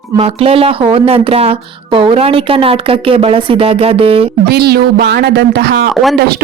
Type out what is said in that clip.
ಮಕ್ಕಳೆಲ್ಲ ಹೋದ ನಂತರ ಪೌರಾಣಿಕ ನಾಟಕಕ್ಕೆ ಬಳಸಿದ ಗದೆ, ಬಿಲ್ಲು, ಬಾಣದಂತಹ ಒಂದಷ್ಟು.